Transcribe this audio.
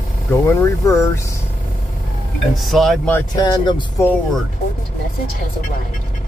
Go in reverse and slide my tandems forward. Important message has arrived.